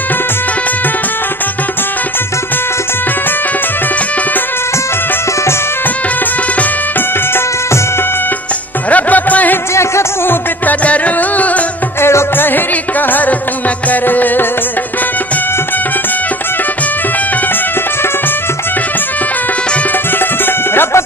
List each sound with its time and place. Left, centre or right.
8.9 s music: left
10.8 s music: left
12.0 s music: left
12.4 s music: left
20.2 s music: left